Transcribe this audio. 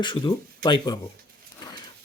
শুধু পাই পাবো।